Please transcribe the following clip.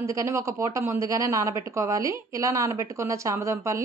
అందుకని ఒక పూట ముందుగానే నానబెట్టుకోవాలి. ఇలా నానబెట్టుకున్న చామదుంపల్ని